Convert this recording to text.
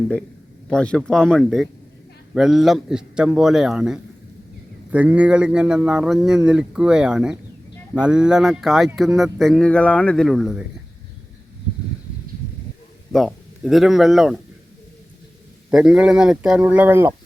ഉണ്ട്, പശു ഫാമുണ്ട്. വെള്ളം ഇഷ്ടം പോലെയാണ്. തെങ്ങുകളിങ്ങനെ നിറഞ്ഞു നിൽക്കുകയാണ്. നല്ലോണം കായ്ക്കുന്ന തെങ്ങുകളാണ് ഇതിലുള്ളത്. ഇതോ ഇതിലും വെള്ളമാണ്, തെങ്ങുകൾ നനയ്ക്കാനുള്ള വെള്ളം.